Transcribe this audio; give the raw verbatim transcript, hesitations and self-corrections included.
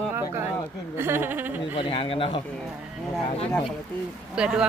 มอบก่อน มีบริหารกันเนาะ เผื่อดวง